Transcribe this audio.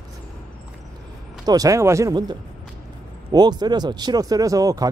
또 자영업 하시는 분들 5억 들여서 7억 들여서.